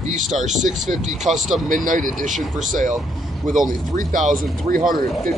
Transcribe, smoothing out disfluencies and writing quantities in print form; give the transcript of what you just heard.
V-Star 650 Custom Midnight Edition for sale with only 3,350.